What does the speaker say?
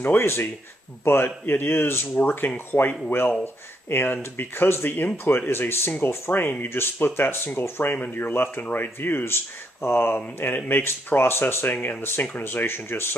Noisy, but it is working quite well. And because the input is a single frame, you just split that single frame into your left and right views, and it makes the processing and the synchronization just